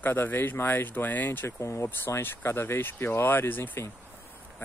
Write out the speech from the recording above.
Cada vez mais doente, com opções cada vez piores, enfim.